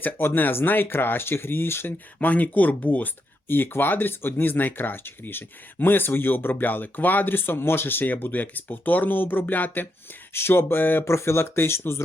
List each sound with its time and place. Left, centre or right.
0.0 s speech: left
2.1 s speech: left
3.5 s speech: left
10.3 s speech: left
11.1 s speech: left